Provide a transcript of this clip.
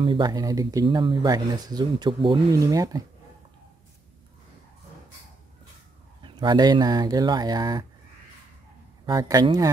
57 này, đường kính 57 là sử dụng trục 4 mm này. Và đây là cái loại ba cánh.